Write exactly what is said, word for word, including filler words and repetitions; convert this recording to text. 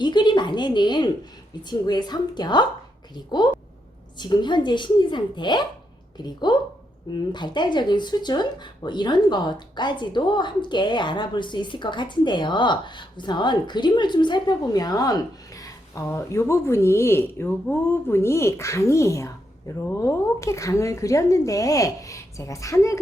이 그림 안에는 이 친구의 성격, 그리고 지금 현재 심리 상태, 그리고 음, 발달적인 수준, 뭐 이런 것까지도 함께 알아볼 수 있을 것 같은데요. 우선 그림을 좀 살펴보면 어, 요 부분이 요 부분이 강이에요. 요렇게 강을 그렸는데 제가 산을